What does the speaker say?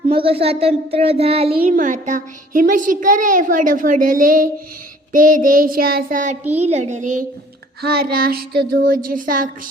मग स्वतंत्र झाली माता, हिमशिखरे फडफडले, ते देशासाठी लढले. हा राष्ट्रध्वज साक्षी.